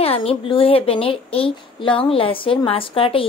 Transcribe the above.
আমি ব্লু হেভেনের এই লং ল্যাশের মাস্কারাটা।